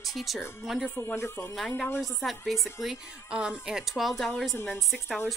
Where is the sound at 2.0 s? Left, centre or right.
Centre.